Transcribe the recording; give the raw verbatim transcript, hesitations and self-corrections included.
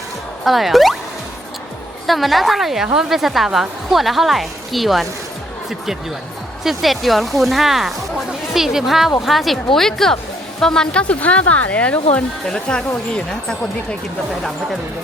อร่อยเหรอ แต่มันน่าจะอร่อยอยู่นะเพราะมันเป็นสตาร์บัคขวดละเท่าไหร่ กี่หยวน สิบเจ็ดหยวน สิบเจ็ดหยวนคูณห้า สี่สิบห้าบวกห้าสิบอุ้ยเกือบประมาณ เก้าสิบห้า บาทเลยนะทุกคน แต่รสชาติก็โอเคอยู่นะ ถ้าคนที่เคยกินกาแฟดำก็จะรู้รส